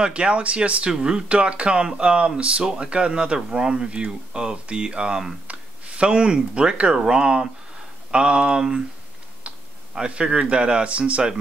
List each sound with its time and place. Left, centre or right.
0.0 s speech: right
9.5 s computer keyboard: right
9.9 s speech: right